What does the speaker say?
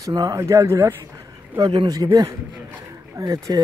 Geldiler. Gördüğünüz gibi. Evet.